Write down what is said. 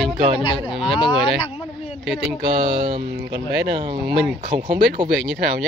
Tình cờ nha mọi người đây. Thì tình cờ con bé nó, mình không biết công việc như thế nào nhé.